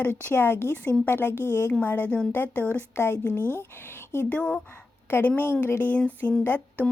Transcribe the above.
ರುಚಿಯಾಗಿ ಸಿಂಪಲಾಗಿ ಹೇಗೆ ಮಾಡೋದು ಅಂತ ತೋರಿಸ್ತಾ ಇದ್ದೀನಿ. ಇದು ಕಡಿಮೆ ಇಂಗ್ರೀಡಿಯೆಂಟ್ಸಿಂದ ತುಂಬ.